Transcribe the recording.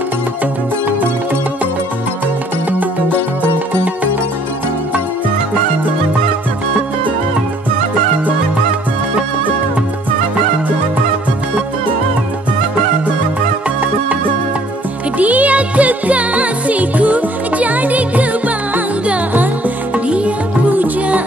Dia kekasihku jadi kebanggaan, dia pujaan.